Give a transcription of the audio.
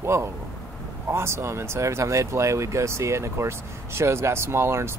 Whoa, awesome. And so every time they'd play, we'd go see it. And of course, shows got smaller and